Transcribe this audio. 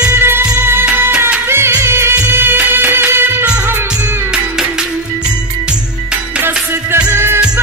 बस कर।